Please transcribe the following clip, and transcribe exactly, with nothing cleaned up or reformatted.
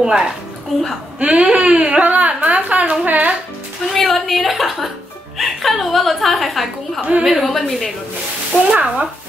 รุงอะไรอ่ะ กุ้งเผา อืมฉลาดมากค่ะน้องแพท มันมีรสนี้ด้วยเหรอแค่รู้ว่ารสชาติคล้ายๆกุ้งเผาแต่ไม่รู้ว่ามันมีเลรสนี้ กุ้งเผาอะ